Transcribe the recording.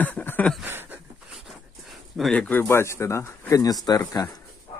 Ну, як ви бачите, да? Каністерка.